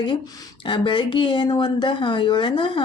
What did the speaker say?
ಬೆಳಗ್ಗೆ ಏನು ಒಂದು ಏಳೇನ.